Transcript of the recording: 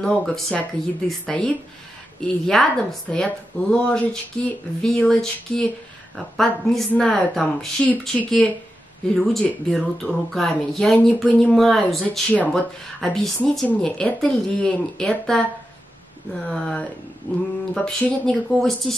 Много всякой еды стоит, и рядом стоят ложечки, вилочки, не знаю, там, щипчики. Люди берут руками. Я не понимаю, зачем. Вот объясните мне, это лень, это вообще нет никакого стеснения.